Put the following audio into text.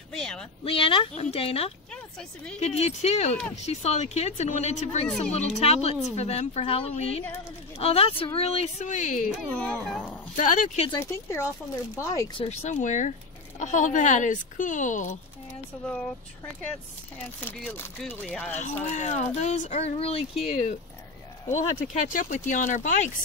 Leanna. Leanna? I'm Dana. Yeah, it's nice to meet you. Good, you too. Yeah. She saw the kids and wanted to bring some little tablets for them for Halloween. Oh, that's really sweet. The other kids, I think they're off on their bikes or somewhere. Oh, that is cool. And some little trinkets and some googly eyes. Oh, wow, those are really cute. There we go. We'll have to catch up with you on our bikes.